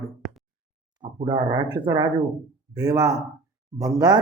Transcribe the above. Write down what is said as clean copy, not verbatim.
అప్పుడు ఆ రాక్షసరాజు, దేవా, బంగారు.